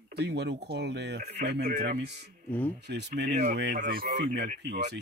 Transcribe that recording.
Doing what we call the flehmen Grimace. So it's smelling where the female pee. So